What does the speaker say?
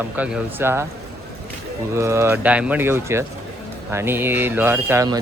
आमका घेवचा डायमंड घेवचे आणि लोहार चाळमध्ये.